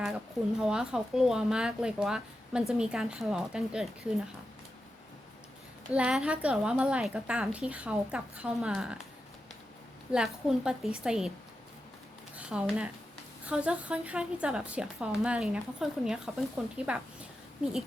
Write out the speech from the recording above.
กับคุณ เพราะว่าเขากลัวมากเลยว่ามันจะมีการทะเลาะกันเกิดขึ้นนะคะ และถ้าเกิดว่าเมื่อไหร่ก็ตามที่เขากลับเข้ามา และคุณปฏิเสธ เขาน่ะ เขาจะค่อนข้างที่จะแบบเสียฟอร์มมากเลยนะ เพราะคนคนนี้เขาเป็นคนที่แบบ มีอี